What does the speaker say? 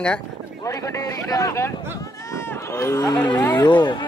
ஐயோ.